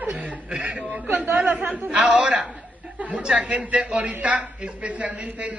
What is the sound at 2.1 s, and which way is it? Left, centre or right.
Speech, right.